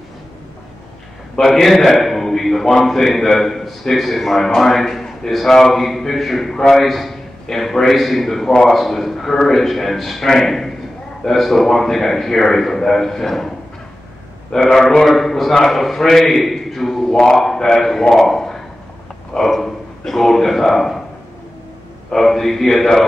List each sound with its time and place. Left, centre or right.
1.3 s a man's voice: centre
14.5 s a man's voice: centre
22.1 s a man's voice: centre